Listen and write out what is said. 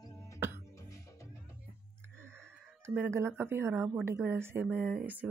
तो मेरा गला काफ़ी ख़राब होने की वजह से मैं इसी।